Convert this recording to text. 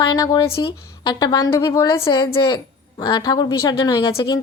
বায়না করেছি। একটা বান্ধবী বলেছে যে ঠাকুর বিসর্জন হয়ে গেছে, কিন্তু।